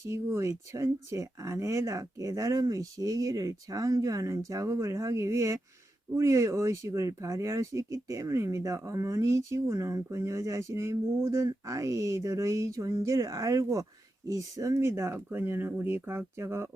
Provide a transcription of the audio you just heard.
지구의 천체 안에다 깨달음의 세계를 창조하는 작업을 하기 위해 우리의 의식을 발휘할 수 있기 때문입니다. 어머니 지구는 그녀 자신의 모든 아이들의 존재를 알고 있습니다. 그녀는 우리 각자가